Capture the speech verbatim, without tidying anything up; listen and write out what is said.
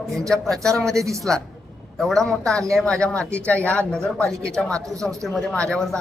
यांच्या प्रचारामध्ये दिसला. एवढा मोठा अन्याय माझ्या मातीच्या ह्या नगरपालिकेच्या मातृसंस्थेमध्ये माझ्यावर.